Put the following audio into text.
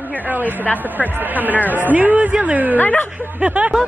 Here early, so that's the perks of coming early. Snooze, you lose. I know.